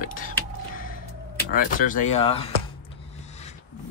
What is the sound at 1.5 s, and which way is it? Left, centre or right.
Speech, left.